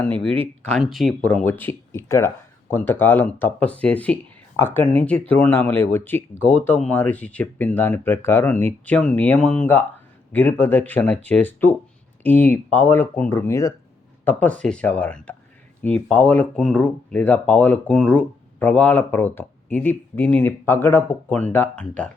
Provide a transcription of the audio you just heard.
వీడి కాంచీపురం వచ్చి ఇక్కడ కొంతకాలం తపస్సు చేసి అక్కడి నుంచి తిరువణ్ణామలై వచ్చి గౌతమ మహర్షి చెప్పిన దాని ప్రకారం నిత్యం నియమంగా గిరి ప్రదక్షిణ చేస్తూ ఈ పావలకుండ్రు మీద తపస్సు చేసేవారంట. ఈ పావలకుండ్రు లేదా పావలకుండ్రు ప్రవాళ పర్వతం, ఇది దీనిని పగడపు కొండ అంటారు.